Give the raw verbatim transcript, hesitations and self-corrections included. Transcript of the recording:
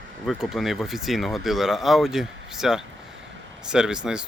Викуплений в офіційного дилера Audi. Вся сервісна історія.